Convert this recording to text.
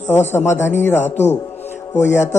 असमाधानी राहतो व यातच.